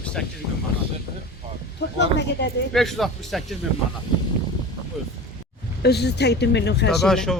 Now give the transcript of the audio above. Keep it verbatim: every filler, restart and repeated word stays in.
Səkkiz min manat. Toplam nə qədərdir? beş yüz altmış səkkiz min manat. Özünüzü təqdim edin, xahiş edirəm. Dadaşov.